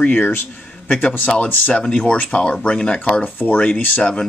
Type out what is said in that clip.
Years, picked up a solid 70 horsepower, bringing that car to 487,